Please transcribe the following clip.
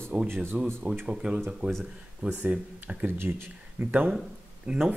Ou de Jesus, ou de qualquer outra coisa que você acredite. Então, não.